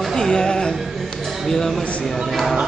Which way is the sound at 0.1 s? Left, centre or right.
Centre.